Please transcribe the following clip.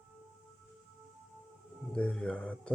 Дев'ята.